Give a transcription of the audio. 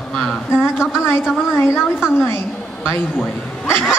มา นะ job อะไร job อะไรเล่าให้ฟังหน่อย ใบหวย